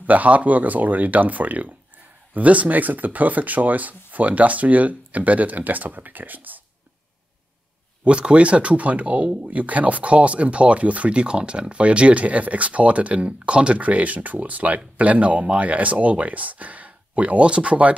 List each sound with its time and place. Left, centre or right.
0.0 s speech: right
8.0 s speech: right